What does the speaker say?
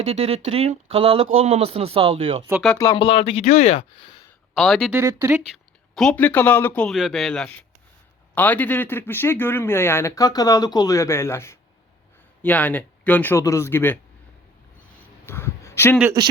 ADD elektriğin karanlık olmamasını sağlıyor. Sokak lambalarda gidiyor ya. ADD elektrik komple karanlık oluyor beyler. ADD elektrik bir şey görünmüyor yani. Karanlık oluyor beyler. Yani görmüş olduğunuz gibi. Şimdi ışık.